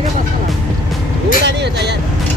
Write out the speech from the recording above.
झूला नहीं होता यार।